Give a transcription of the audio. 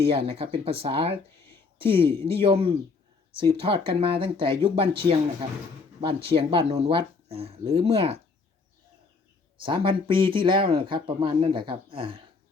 ยนะครับ เป็นภาษา ที่นิยมสืบทอดกันมาตั้งแต่ยุคบ้านเชียงนะครับ บ้านเชียงบ้านโนนวัดหรือเมื่อ 3,000 ปีที่แล้วนะครับ ประมาณนั้นแหละครับ